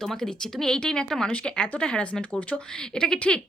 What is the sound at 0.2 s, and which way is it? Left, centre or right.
A woman's voice, centre.